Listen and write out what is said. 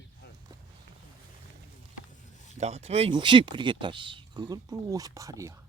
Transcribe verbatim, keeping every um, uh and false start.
나 같으면 육십 그러겠다, 씨. 그걸 뭐 오십팔이야.